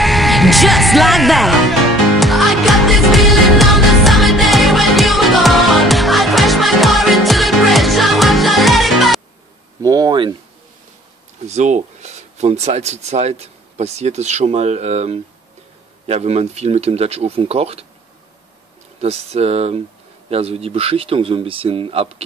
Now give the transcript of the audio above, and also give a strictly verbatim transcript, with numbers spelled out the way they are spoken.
Just like that. I got this feeling on the summer day when you were gone. I crashed my car into the bridge. I watched, I let it burn. Moin! So, von Zeit zu Zeit passiert es schon mal, ähm, ja, wenn man viel mit dem Dutch Ofen kocht, dass ähm, ja, so die Beschichtung so ein bisschen abgeht.